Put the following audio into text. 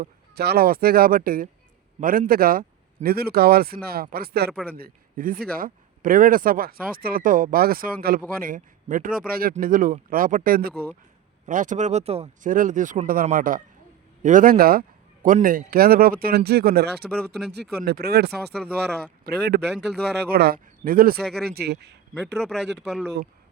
చాలా వస్తాయి కాబట్టి మరింతగా నిధులు కావాల్సిన పరిస్థితి ఏర్పడింది. ఈ దిశగా ప్రైవేటు సంస్థలతో భాగస్వామ్యం కలుపుకొని మెట్రో ప్రాజెక్ట్ నిధులు రాబట్టేందుకు రాష్ట్ర ప్రభుత్వం చర్యలు తీసుకుంటుందన్నమాట. ఈ విధంగా కొన్ని కేంద్ర ప్రభుత్వం నుంచి, కొన్ని రాష్ట్ర ప్రభుత్వం నుంచి, కొన్ని ప్రైవేట్ సంస్థల ద్వారా, ప్రైవేట్ బ్యాంకుల ద్వారా కూడా నిధులు సేకరించి మెట్రో ప్రాజెక్ట్ పనులు.